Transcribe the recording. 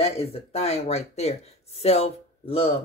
That is the thing right there. Self-love.